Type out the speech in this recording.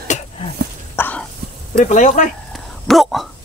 Pre, palayo pre. Bro.